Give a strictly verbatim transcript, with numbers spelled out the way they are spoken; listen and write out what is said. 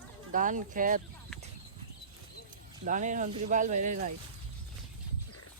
ধান ক্ষেত, ধানের হন্ত্রি বাইল বাইরে নাই।